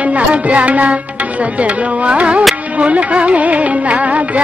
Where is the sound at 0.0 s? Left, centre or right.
Right.